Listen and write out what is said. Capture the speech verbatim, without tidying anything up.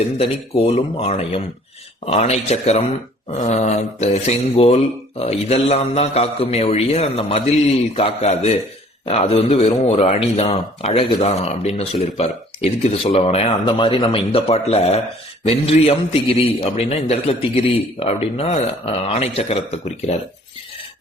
செந்தனி கோலும் ஆணையும். ஆணை சக்கரம், செங்கோல் இதெல்லாம் தான் காக்குமே ஒழிய அந்த மதில் காக்காது. அது வந்து வெறும் ஒரு அணிதான், அழகுதான் அப்படின்னு சொல்லியிருப்பார். எதுக்கு இது சொல்ல வரேன், அந்த மாதிரி நம்ம இந்த பாட்டுல வென்றியம் திகிரி அப்படின்னா இந்த இடத்துல திகிரி அப்படின்னா ஆணை சக்கரத்தை குறிக்கிறார்.